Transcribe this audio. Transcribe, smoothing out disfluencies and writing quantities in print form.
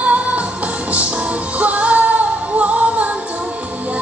傻瓜，我们都一样。